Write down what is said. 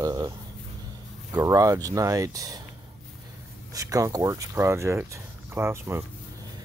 Garage night Skunkworks project. Klaus, move.